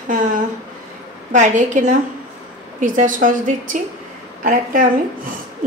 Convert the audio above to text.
বাইরে কেনা pizza sauce দিচ্ছি, আর একটা আমি।